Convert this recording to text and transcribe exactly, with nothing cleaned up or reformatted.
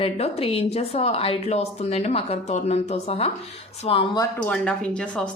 Red three inches హైట్లో వస్తుందండి మకర తోరణంతో సహా. స్వామివారు two and half inches.